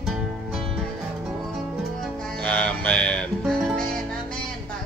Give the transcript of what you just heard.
Ngài là vua của ta. Amen. Amen, amen. Tạ.